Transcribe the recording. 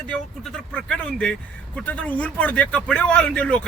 देव कुठं तर प्रकट होऊन दे, कुठं तर ऊन पडू दे, कपडे वाळून दे लोक.